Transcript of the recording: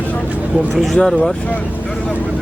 Kumpirciler var.